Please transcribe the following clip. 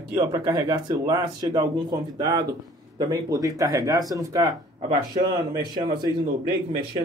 Aqui, ó, para carregar celular, se chegar algum convidado, também poder carregar, você não ficar abaixando, mexendo às vezes no break, mexendo.